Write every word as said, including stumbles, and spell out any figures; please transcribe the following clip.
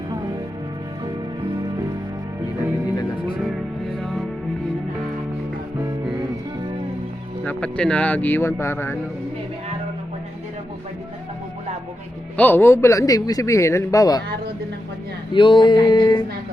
Hindi na rin nila nasa Hmm. Dapat yan naaagiwan para ano. Hindi, may araw ng kanya. Hindi na po pwede na namumulabo may Oo, oh, wala. Hindi, ibig sabihin, halimbawa, May araw din ng kanya. Yung- Pagka inalis na.